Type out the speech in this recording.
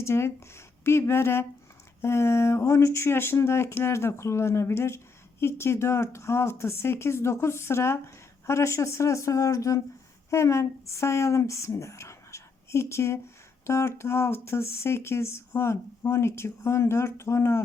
Bir bere 13 yaşındakiler de kullanabilir. 2, 4, 6, 8, 9 sıra haraşo sırası ördüm. Hemen sayalım. Bismillahirrahmanirrahim. 2, 4, 6, 8, 10, 12, 14, 16.